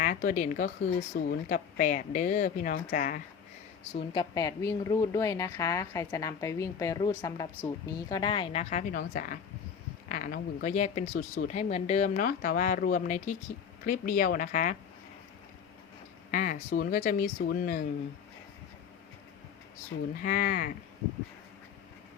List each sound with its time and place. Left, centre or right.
0.0 s a woman's voice: left
4.1 s a woman's voice: centre; by 14.8 s left
16.3 s a woman's voice: left
20.2 s a woman's voice: left